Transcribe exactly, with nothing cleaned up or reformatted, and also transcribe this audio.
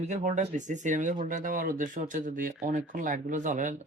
সিরামিকের holder দিচ্ছি। সিরামিকের holder দেওয়ার উদ্দেশ্য হচ্ছে যদি অনেকক্ষণ লাইটগুলো জ্বলে।